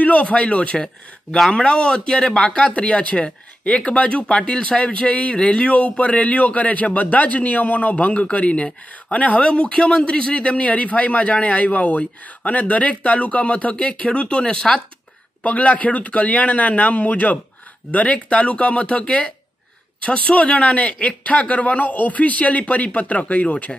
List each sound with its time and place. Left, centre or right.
0.0 s speech: left
4.3 s speech: left
15.4 s speech: left